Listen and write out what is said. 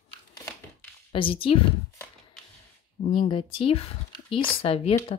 Позитив, негатив и совет.